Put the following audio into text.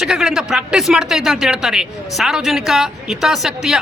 ದಶಕಗಳಿಂದ ಪ್ರಾಕ್ಟೀಸ್ ಮಾಡ್ತಾ ಇದ್ದ ಅಂತ ಹೇಳ್ತಾರೆ. ಸಾರ್ವಜನಿಕ ಹಿತಾಸಕ್ತಿಯ.